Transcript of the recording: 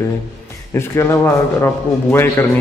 हैं। इसके अलावा अगर आपको बुआई करनी